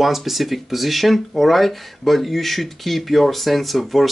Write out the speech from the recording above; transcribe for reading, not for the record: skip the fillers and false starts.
One specific position, alright, but you should keep your sense of